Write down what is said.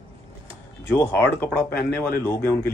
जो हार्ड कपड़ा पहनने वाले लोग हैं उनके।